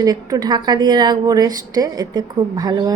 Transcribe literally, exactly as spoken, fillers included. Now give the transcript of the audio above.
একটু ঢাকা দিয়ে রাখবো রেস্টে, এতে খুব ভালোভাবে।